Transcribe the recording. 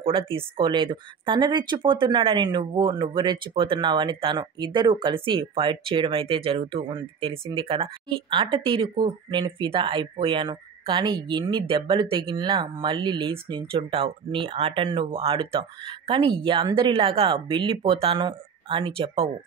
కూడా తీసుకోలేదు. తను రెచ్చిపోతున్నాడని నువ్వు, నువ్వు రెచ్చిపోతున్నావని తను, ఇద్దరూ కలిసి ఫైట్ చేయడం అయితే జరుగుతూ ఉంది. తెలిసింది కదా. ఈ ఆట తీరుకు నేను ఫిదా అయిపోయాను. కానీ ఎన్ని దెబ్బలు తగిలినా మళ్ళీ లేచి నించుంటావు, నీ ఆటను నువ్వు ఆడుతావు. కానీ అందరిలాగా వెళ్ళిపోతాను అని చెప్పవు.